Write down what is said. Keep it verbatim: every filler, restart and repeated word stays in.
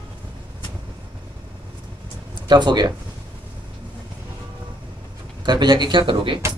Tough हो गया। घर पे जाके क्या करोगे?